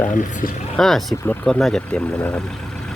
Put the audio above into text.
30 50 รถก็น่าจะเต็มแล้วนะครับ